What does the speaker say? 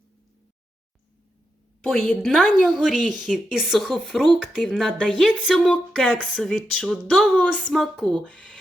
Поєднання горіхів і сухофруктів надає цьому кексові чудового смаку.